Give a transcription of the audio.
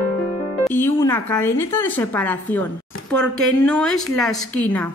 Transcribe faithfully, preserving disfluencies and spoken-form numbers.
Y una cadeneta de separación, porque no es la esquina.